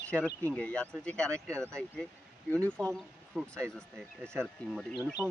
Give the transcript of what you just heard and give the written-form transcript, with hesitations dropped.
Sharad king आहे, याचं जे कॅरेक्टर आहे, हे uniform fruit size असते. शरद किंगमध्ये युनिफॉर्म.